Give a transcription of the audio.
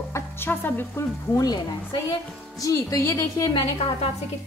अच्छा सा बिल्कुल भून लेना है, सही है जी। तो ये देखिए, मैंने कहा था आपसे कि